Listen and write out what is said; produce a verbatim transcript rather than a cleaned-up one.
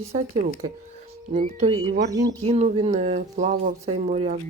Десяті роки. То і в Аргентину він е, плавав, цей моряк.